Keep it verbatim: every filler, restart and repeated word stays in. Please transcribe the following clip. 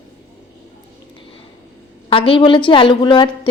আগেই বলেছি আলুগুলো আর।